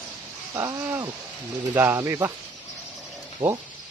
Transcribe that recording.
Wow, madami pa. Oh.